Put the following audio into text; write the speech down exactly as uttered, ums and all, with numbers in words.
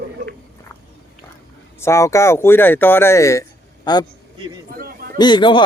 สาวเก้าคุยได้ต่อได้อ่ะ มีอีกเนาะพ่อ